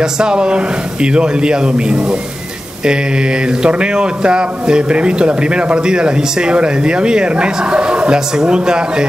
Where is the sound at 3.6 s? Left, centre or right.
Centre.